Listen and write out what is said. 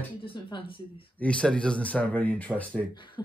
He doesn't fancy this. He said he doesn't sound very interesting.